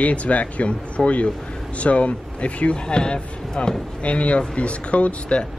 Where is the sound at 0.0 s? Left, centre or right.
Left.